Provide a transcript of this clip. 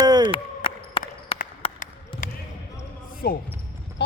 So.